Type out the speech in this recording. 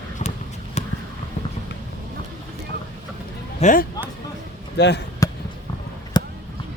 에? 네.